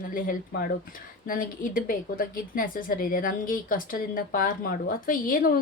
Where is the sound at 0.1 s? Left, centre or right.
Left.